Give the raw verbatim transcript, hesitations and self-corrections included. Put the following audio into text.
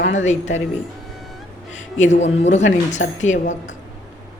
ஆனதை தருவேன். இது உன் முருகனின் சத்திய வாக்கு.